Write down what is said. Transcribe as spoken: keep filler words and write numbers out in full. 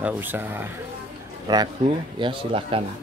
Nggak usah ragu ya, silahkan.